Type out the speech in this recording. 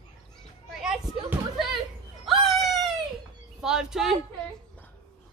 Right, now it's still 4-2. Oi! 5-2. 5-2.